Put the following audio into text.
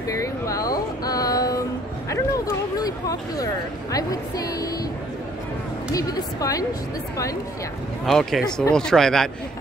Very well. I don't know, they're all really popular. I would say maybe the sponge, yeah. Okay, so we'll try that.